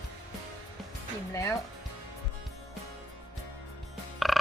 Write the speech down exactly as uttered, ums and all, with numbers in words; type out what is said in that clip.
อิ่มแล้ว